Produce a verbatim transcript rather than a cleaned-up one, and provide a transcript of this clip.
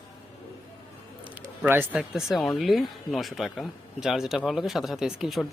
Price থাকতেছে only নশো টাকা। যার যেটা ভালো লাগে সাথে সাথে স্ক্রিনশট।